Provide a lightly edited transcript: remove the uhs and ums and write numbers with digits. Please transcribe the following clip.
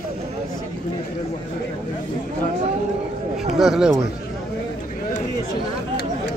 لا غلاوي.